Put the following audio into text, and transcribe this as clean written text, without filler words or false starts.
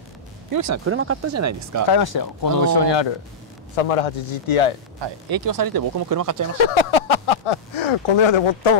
ひろきさん、車買ったじゃないですか。買いましたよ。この後ろにある 308GTI。はい、影響されて僕も車買っちゃいました。この世で最も。